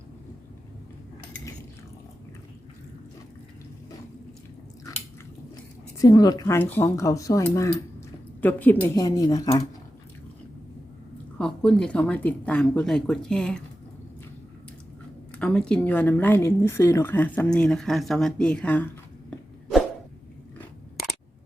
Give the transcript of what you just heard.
ซึ่งรถขายของเขาซอยมาก จบคลิปในแค่นี้นะคะ ขอบคุณที่เขามาติดตามกดไลค์กดแชร์ เอามากินยัวน้ำลายเล่นไม่ซื้อหรอกค่ะสำนีนะคะ สวัสดีค่ะ